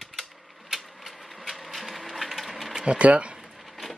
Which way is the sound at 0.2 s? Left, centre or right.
Centre.